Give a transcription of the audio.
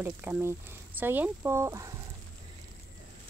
Ulit kami. So, yan po.